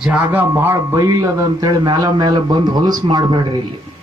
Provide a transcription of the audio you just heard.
ಜಾಗ ಭಾಳ ಬೈಲ್ ಅದ ಅಂತೇಳಿ ಮ್ಯಾಲ ಮ್ಯಾಲ ಬಂದು ಹೊಲಸು ಮಾಡಬೇಡ್ರಿ ಇಲ್ಲಿ.